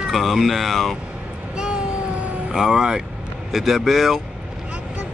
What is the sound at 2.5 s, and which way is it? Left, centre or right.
Speech, centre.